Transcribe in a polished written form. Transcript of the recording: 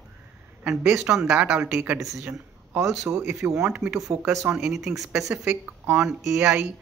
And based on that, I'll take a decision. Also, if you want me to focus on anything specific on AI